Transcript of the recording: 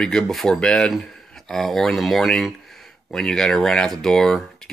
Good before bed or in the morning when you got to run out the door to